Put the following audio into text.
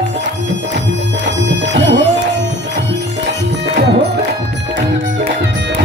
जय हो, जय हो।